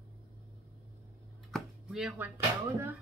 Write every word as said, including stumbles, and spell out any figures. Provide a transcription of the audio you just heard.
Real white powder.